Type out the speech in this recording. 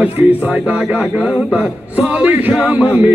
Que sai da garganta, só lhe chama.